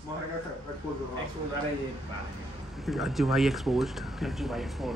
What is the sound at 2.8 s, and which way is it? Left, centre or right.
Speech, centre.